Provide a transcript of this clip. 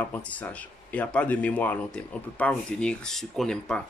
L'apprentissage. Il n'y a pas de mémoire à long terme. On ne peut pas retenir ce qu'on n'aime pas.